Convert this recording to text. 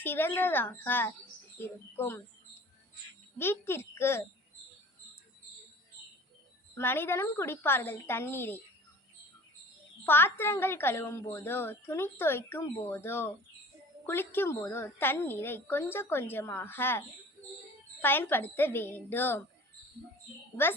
சிறந்ததாக இருக்கும். வீட்டிற்கு மனிதனும் குடிப்பார்கள் தண்ணீரை. பாத்திரங்கள் கழுவும் போதோ, துணி துவைக்கும் போதோ, குளிக்கும் போதோ தண்ணீரை கொஞ்சம் கொஞ்சமாக பயன்படுத்த வேண்டும்.